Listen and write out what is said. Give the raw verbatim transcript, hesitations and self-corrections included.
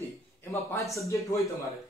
એમાં પાંચ સબ્જેક્ટ હોય તમારે.